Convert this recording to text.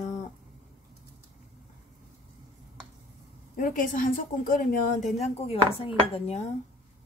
이렇게 해서 한 소끔 끓으면 된장국이 완성이거든요.